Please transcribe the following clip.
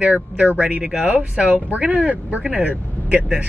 They're ready to go. So we're gonna get this